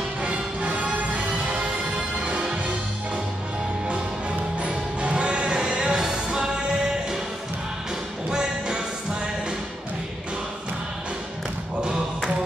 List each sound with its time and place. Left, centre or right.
0.2 s music: right
1.6 s music: right
4.6 s music: right
8.3 s music: centre